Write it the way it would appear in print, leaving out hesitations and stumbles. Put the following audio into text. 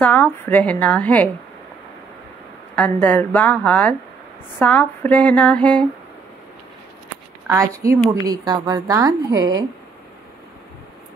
साफ रहना है, अंदर बाहर साफ रहना है। आज की मुरली का वरदान है।